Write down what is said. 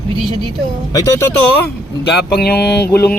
Hindi siya dito. Ay, ito, oh. Gapang yung gulong.